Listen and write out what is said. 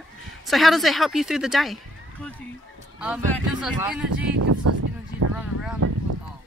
So how does it help you through the day? It gives us energy to run around.